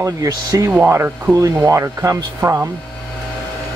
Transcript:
All of your seawater, cooling water comes from.